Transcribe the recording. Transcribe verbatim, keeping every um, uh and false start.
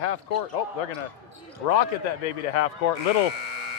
Half court. Oh, they're going to rocket that baby to half court. Little.